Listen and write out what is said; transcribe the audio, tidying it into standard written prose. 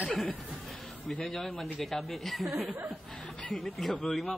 Biasanya cuma 3 cabe. Ini 35.